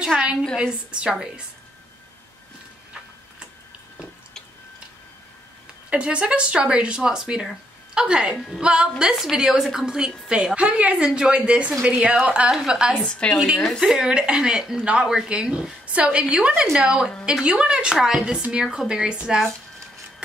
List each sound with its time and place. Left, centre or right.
0.1 s a sound: right
0.6 s speech: centre
5.9 s a woman's voice: right
10.5 s speech: right
12.4 s a woman's voice: centre
13.0 s speech: centre
13.7 s speech: centre
13.9 s a woman's voice: centre
16.7 s a woman's voice: centre
17.5 s speech: centre
17.9 s a woman's voice: centre